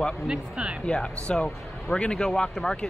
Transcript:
Next time. Yeah, so we're gonna go walk the market.